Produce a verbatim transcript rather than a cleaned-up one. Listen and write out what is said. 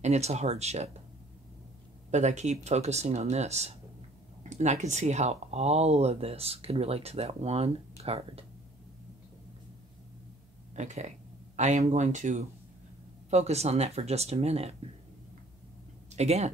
And it's a hardship. But I keep focusing on this. And I can see how all of this could relate to that one card. Okay, I am going to focus on that for just a minute. Again.